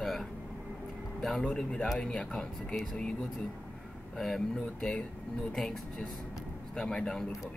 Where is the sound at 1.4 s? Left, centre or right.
Centre.